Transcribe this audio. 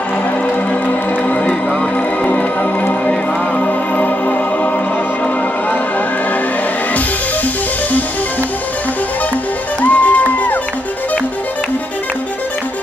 Arriva? Arriva.